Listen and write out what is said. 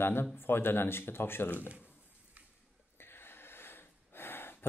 Foydalanishga topshirildi.